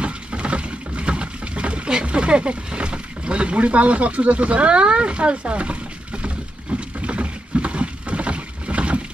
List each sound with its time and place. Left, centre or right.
0.0 s boat: right